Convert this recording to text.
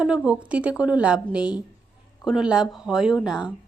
ভক্তিতে কোনো লাভ নেই, কোনো লাভ হয়ও না।